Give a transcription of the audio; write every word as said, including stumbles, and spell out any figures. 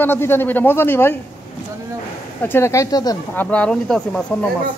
না দুইটা নিবে, এটা মজা নেই ভাই। আচ্ছা এটা কাইটটা দেন, আমরা আরো নিতে আছি মাছ, অন্য মাছ।